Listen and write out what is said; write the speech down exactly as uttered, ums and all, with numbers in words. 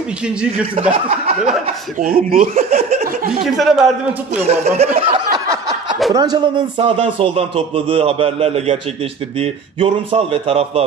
İkinciyi götünden. Oğlum bu. Bir kimse de merdiven tutmuyor bu arada. Francala'nın sağdan soldan topladığı haberlerle gerçekleştirdiği yorumsal ve taraflı